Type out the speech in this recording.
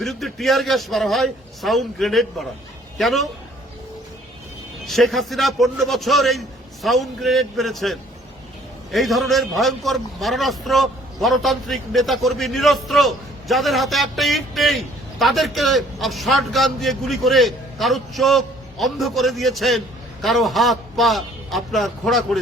বিরুদ্ধে tear gas মারা হয়, সাউন্ড গ্রেনেড মারা হয়। কেন? শেখ হাসিনা 15 বছর এই সাউন্ড গ্রেনেড মেরেছেন। এই ধরনের ভয়ঙ্কর মারণাস্ত্র গণতান্ত্রিক নেতাকর্মী নিরস্ত্র, যাদের হাতে একটা ইট নেই, তাদেরকে শর্ট গান দিয়ে গুলি করে কারো চোখ অন্ধ করে দিয়েছেন, কারো হাত পা আপনার খোড়া করে।